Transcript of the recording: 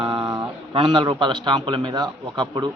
200 రూపాయల స్టాంపుల మీద ఒకప్పుడు.